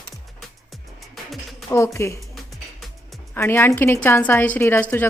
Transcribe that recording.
Okay, आणि आणखीन एक चान्स आहे श्रीराज तुझ्या.